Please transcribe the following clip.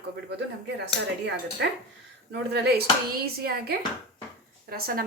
ಬಿಡ್ಬೋದು, ನಮಗೆ ರಸ ರೆಡಿ ಆಗುತ್ತೆ. ನೋಡಿದ್ರಲ್ಲೇ ಎಷ್ಟು ಈಸಿಯಾಗಿ ರಸನ.